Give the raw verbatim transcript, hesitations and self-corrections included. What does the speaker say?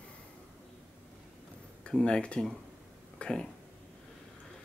Connecting. Okay.